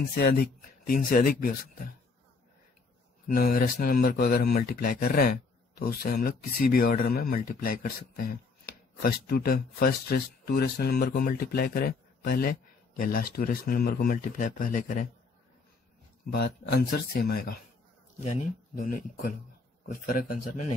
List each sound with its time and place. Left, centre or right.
0.1 s speech: left
3.3 s speech: left
16.3 s speech: left